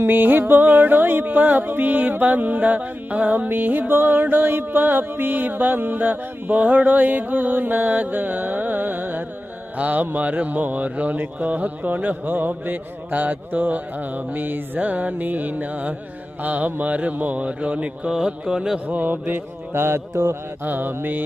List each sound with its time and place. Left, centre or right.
0.0 s speech: right
18.3 s music: centre
18.9 s speech: right
20.7 s speech: right